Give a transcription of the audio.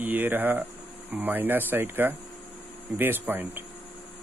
ये रहा minus side का बेस पॉइंट।